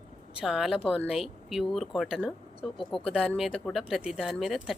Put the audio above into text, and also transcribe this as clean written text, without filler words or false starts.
చాలా బాగున్నాయి, pure cotton. So ఒక్కొక్క దాని మీద కూడా ప్రతి దాని మీద.